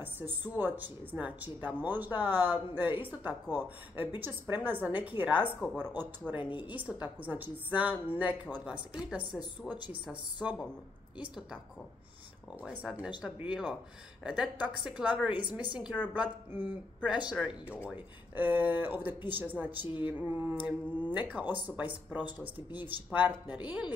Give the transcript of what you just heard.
Se suoči, znači da možda isto tako bit će spremna za neki razgovor otvoreni, isto tako, znači za neke od vas, ili da se suoči sa sobom, isto tako. Ovo je sad nešto bilo. That toxic lover is missing your blood pressure. Joj. Ovdje piše, znači, neka osoba iz prošlosti, bivši partner ili